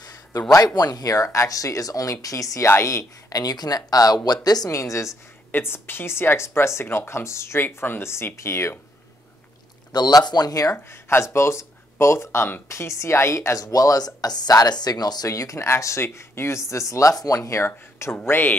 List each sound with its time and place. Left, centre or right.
0.7 s speech: left
2.7 s speech: left
3.3 s speech: left
4.6 s speech: left
5.5 s speech: left
9.9 s speech: left
10.9 s speech: left
13.6 s speech: left
15.2 s a woman's voice: left